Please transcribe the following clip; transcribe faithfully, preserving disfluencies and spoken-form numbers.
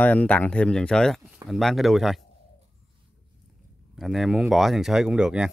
Anh tặng thêm dàn sới đó, anh bán cái đuôi thôi. Anh em muốn bỏ dàn sới cũng được nha.